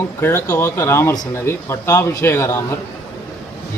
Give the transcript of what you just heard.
கிழக்க வாக்க ராமர் சன்னதி, பட்டாபிஷேக ராமர்.